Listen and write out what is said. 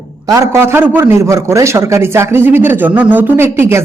তার কথার উপর নির্ভর করে সরকারি চাকরিজীবীদের জন্য নতুন একটি।